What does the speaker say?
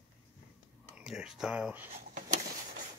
There's Styles.